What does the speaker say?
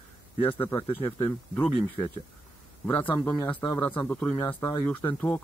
Jestem praktycznie w tym drugim świecie. Wracam do miasta, wracam do Trójmiasta, już ten tłok.